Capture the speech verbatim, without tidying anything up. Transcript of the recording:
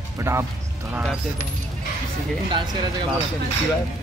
But आप थोड़ा किसी के डान्स करायचा का? बाप से लिखी बार।